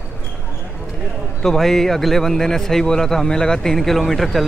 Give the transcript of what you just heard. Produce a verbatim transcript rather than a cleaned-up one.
तो भाई अगले बंदे ने सही बोला था, हमें लगा तीन किलोमीटर चलना।